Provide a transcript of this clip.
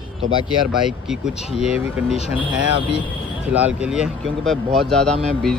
तो बाकी यार बाइक की कुछ ये भी कंडीशन है अभी फ़िलहाल के लिए, क्योंकि भाई बहुत ज़्यादा मैं बिजी।